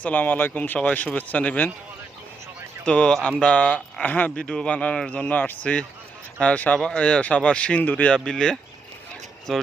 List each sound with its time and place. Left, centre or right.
0.0 s speech: left
0.8 s speech: left
2.8 s speech: centre
8.1 s speech: centre